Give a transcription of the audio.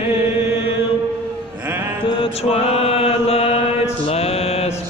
At the twilight's last.